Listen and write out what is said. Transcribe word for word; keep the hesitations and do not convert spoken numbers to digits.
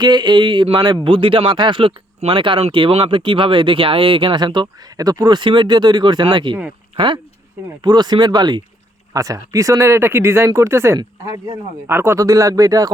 এই মানে বুদ্ধিটা মাথায় আসলো, মানে কারণ কি এবং আপনি কিভাবে, দেখি আ- এখানে আসেন তো, এ তো পুরো সিমেন্ট দিয়ে তৈরি করছেন নাকি? হ্যাঁ, সিমেন্ট। হ্যাঁ, পুরো সিমেন্ট বালি। আচ্ছা, পিছনের এটা কি ডিজাইন করতেছেন? হ্যাঁ, ডিজাইন হবে। আর কতদিন লাগবে এটা?